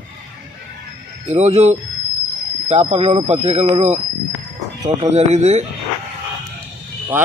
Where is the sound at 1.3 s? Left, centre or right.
Right.